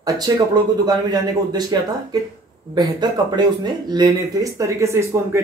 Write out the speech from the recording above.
अच्छे कपड़ों की दुकान में जाने का उद्देश्य क्या था कि बेहतर कपड़े उसने लेने थे। इस तरीके से इसको हम।